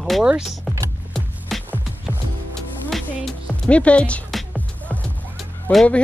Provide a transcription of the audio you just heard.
Horse. Come on, Paige. Come here, Paige. Way over here.